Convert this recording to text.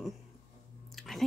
I think.